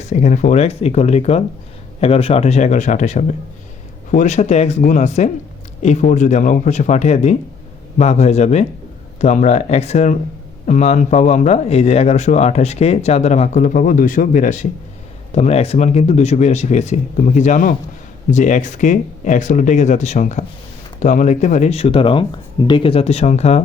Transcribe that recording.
এখানে 4x equal equal 1128 1128 হবে। ফোরের সাথে এক্স গুণ আছে, এই ফোর যদি আমরা অপর পাশে পাঠিয়ে দিই, ভাগ হয়ে যাবে। তো আমরা এক্সের মান পাবো আমরা এই যে 1128কে 4 দ্বারা ভাগ করলে পাবো 282। তো আমরা এক্সের মান কিন্তু 282 পেয়েছি। তুমি কি জানো যে এক্স হলো ডেকে জাতির সংখ্যা? তো আমরা লিখতে পারি, সুতরাং ডেকে জাতির সংখ্যা।